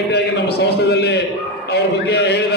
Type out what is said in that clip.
ನಮ್ಮ ಸಂಸ್ಥೆಯಲ್ಲಿ ಅವ್ರ ಬಗ್ಗೆ ಹೇಳಿದ.